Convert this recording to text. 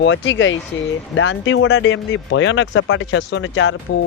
પહોંચી ગઈ છે. દાંતીવાડા ડેમની ભયાનક સપાટી 604 ફૂટ.